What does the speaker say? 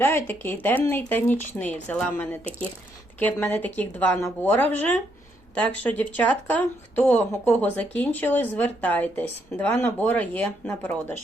Такий денний та нічний. Взяла в мене таких два набора вже. Так що, дівчатка, хто у кого закінчилось, звертайтесь. Два набори є на продаж.